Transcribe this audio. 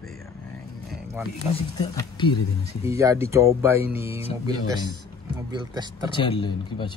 Mantap. Iya, dicoba ini mobil tes, mobil tester. Jalan, kita.